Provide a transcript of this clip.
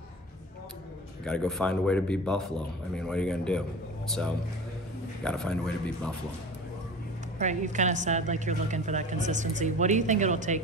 Got to go find a way to beat Buffalo. I mean, what are you going to do? So, got to find a way to beat Buffalo. Right, you've kind of said like you're looking for that consistency. What do you think it'll take?